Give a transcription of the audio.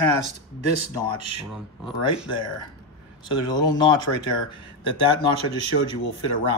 Past this notch right there. So there's a little notch right there that notch I just showed you will fit around.